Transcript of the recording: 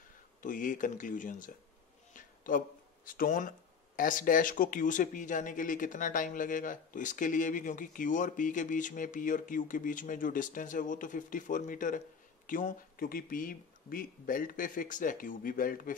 तो ये कंक्लूजन्स है। तो अब stone S dash को Q से P जाने के लिए कितना टाइम लगेगा? तो इसके लिए भी, क्योंकि Q और P के बीच में, P और Q के बीच में जो डिस्टेंस है वो तो 54 मीटर है। क्यों? क्योंकि P भी बेल्ट पे फिक्स्ड है, Q भी बेल्ट पे।